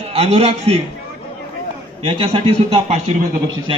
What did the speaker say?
अनुराग सिंग याच्यासाठी सुद्धा 500 रुपयाचं बक्षीस आहे.